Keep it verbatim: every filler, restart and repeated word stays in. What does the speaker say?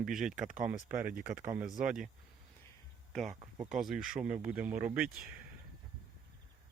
Біжить катками спереді, катками ззаді. Так, показую, що ми будемо робити.